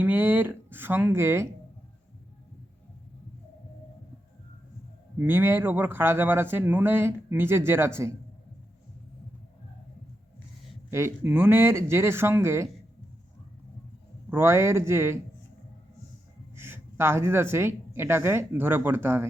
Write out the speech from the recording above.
মিমের সঙ্গে মিমের ওপর খাড়া যাবার আছে, নুনের নিচে জের আছে। এই নুনের জেরের সঙ্গে রয়ের যে তাহদিদ আছে এটাকে ধরে পড়তে হবে।